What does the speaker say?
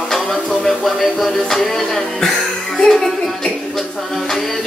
Mama told me what make a decision.